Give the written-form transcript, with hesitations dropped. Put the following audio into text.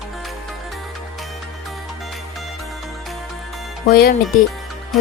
ವಯೋಮಿತಿ.